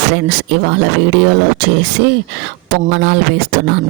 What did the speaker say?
Friends, ఇవాళ వీడియోలో చేసి పొంగనాలు వేస్తున్నాను.